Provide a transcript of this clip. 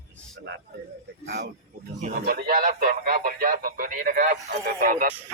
ตลาดเปิดแต่เช้าคนยังเยอะเลย ขออนุญาตรับส่งนะครับขออนุญาตส่งตัวนี้นะครับตรวจสอบ